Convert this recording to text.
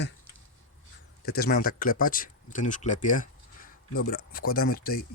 Te też mają tak klepać. Ten już klepie. Dobra, wkładamy tutaj.